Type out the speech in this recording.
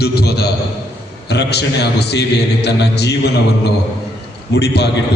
ಹಿಂದುತ್ವದ ರಕ್ಷಣೆ ಹಾಗೂ ಸೇವೆಯಲ್ಲಿ ತನ್ನ ಜೀವನವನ್ನು ಮುಡಿಪಾಗಿಟ್ಟು.